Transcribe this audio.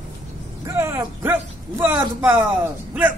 Gerak, gerak, bubar tempat, gerak.